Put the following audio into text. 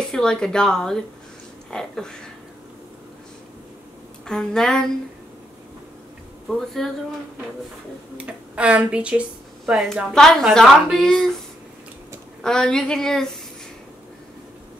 You like a dog. And then, what was the other one? Be chased by a zombie. By zombies. You can just.